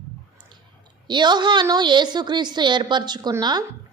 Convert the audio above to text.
యోహాను యేసుక్రీస్తు ఏర్పరచుకున్న.